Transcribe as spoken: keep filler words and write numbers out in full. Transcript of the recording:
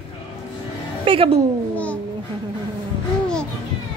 Peekaboo!